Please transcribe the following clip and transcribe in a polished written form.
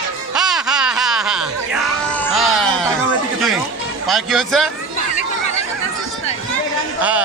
হ্যাঁ হ্যাঁ হ্যাঁ হ্যাঁ হ্যাঁ, পায়ে কি হয়েছে? হ্যাঁ।